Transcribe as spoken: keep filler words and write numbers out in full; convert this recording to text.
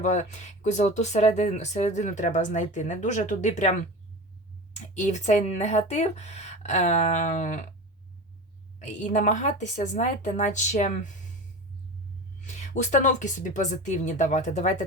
Якусь золоту середину, середину треба знайти. Не дуже туди прям і в цей негатив. Е- і намагатися, знаєте, наче установки собі позитивні давати. Давайте.